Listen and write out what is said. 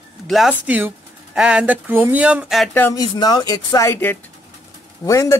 Glass tube, and the chromium atom is now excited. When the